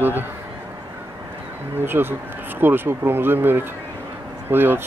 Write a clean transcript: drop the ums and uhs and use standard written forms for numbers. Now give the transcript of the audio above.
Ну, сейчас вот скорость попробуем замерить. Вот я вот.